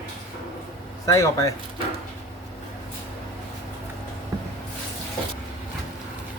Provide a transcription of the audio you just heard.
ใส่เข้าไป